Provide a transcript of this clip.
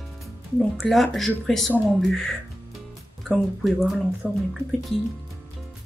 Donc là, je pressens l'embu. Comme vous pouvez voir, l'enforme est plus petit.